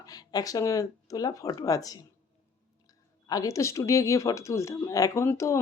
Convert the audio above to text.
একসঙ্গে তোলা ফটো আছে। আগে তো স্টুডিও গিয়ে ফটো তুলতাম, এখন তো।